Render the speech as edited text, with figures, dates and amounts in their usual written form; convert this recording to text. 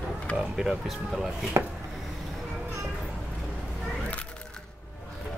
Hampir habis bentar lagi.